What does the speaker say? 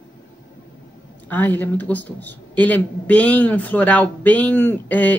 Ai, ele é muito gostoso. Ele é bem um floral, bem